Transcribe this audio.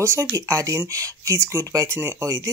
Also be adding Veetgold whitening oil.